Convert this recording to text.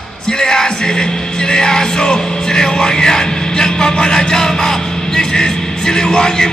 Silih asih, silih asuh, silih wangian jeung papada jalma. This is Siliwangi.